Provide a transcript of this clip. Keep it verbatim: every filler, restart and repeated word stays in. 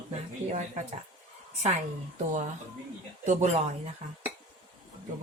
นะพี่อ้อยก็จะใส่ตัว ตัวบัวลอยนะคะ